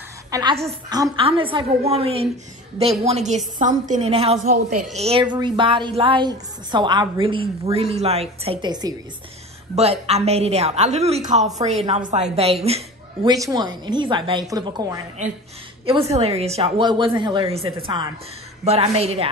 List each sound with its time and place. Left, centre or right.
0.3 s a woman's voice: centre
4.5 s a woman's voice: right
4.9 s a woman's voice: right